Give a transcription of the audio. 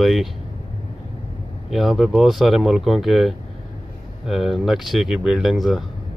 भाई। यहाँ पे बहुत सारे मुल्कों के नक्शे की बिल्डिंग्स हैं।